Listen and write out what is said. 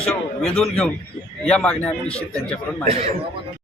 वेधून घेऊन या मागण्या आम्ही निश्चित त्यांच्याकडून मान्य करू.